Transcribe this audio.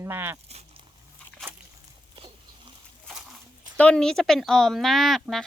มาก ต้นนี้จะเป็นออมนาคนะ